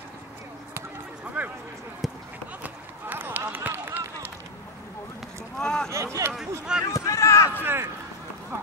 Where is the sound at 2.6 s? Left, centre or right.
Right.